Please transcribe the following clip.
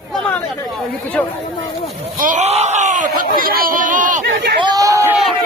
Oh,